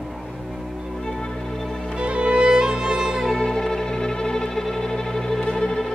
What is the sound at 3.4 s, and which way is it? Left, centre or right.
Music, centre.